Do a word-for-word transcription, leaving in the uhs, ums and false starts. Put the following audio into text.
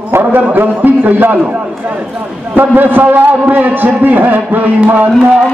और अगर गलती कैला लो तब सवा बेच दी है बेईमाना।